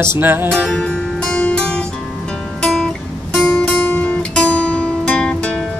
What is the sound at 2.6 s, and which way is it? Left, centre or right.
Guitar, centre.